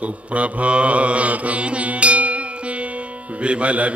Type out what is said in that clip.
Suprabhatham. Vimala.